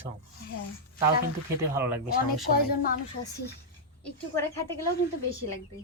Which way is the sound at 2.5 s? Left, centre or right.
Left.